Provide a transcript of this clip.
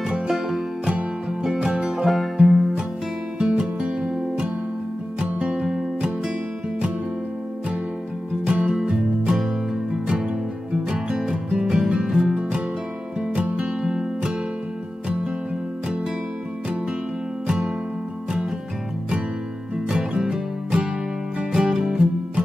(no speech)